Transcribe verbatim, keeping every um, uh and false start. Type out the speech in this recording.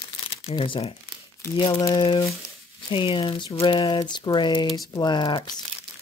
Here's a yellow, tans, reds, grays, blacks.